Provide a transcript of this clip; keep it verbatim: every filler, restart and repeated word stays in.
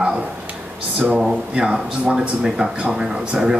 So yeah, I just wanted to make that comment. I'm sorry.